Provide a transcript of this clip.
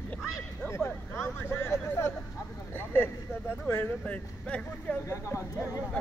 Calma, gente. Tá doendo, velho. Pergunte a.